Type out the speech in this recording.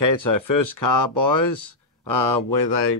So first car buyers, where they